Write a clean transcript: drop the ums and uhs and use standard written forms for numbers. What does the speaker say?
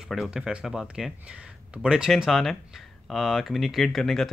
पढ़े होते हैं, फैसलाबाद के हैं, तो बड़े अच्छे इंसान हैं। कम्युनिकेट करने का।